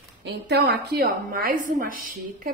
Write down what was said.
Então, aqui, ó, mais uma xícara.